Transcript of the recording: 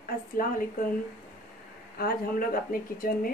अस्सलाम वालेकुम। आज हम लोग अपने किचन में।